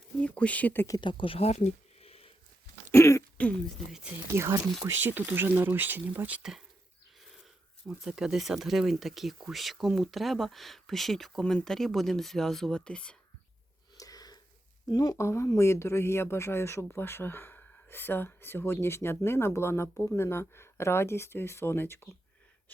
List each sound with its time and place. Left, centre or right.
0.2 s speech: centre
1.0 s speech: left
2.9 s throat clearing: left
4.4 s speech: right
7.9 s speech: centre
13.9 s a sound: left
14.8 s speech: left
15.2 s speech: left
20.0 s speech: left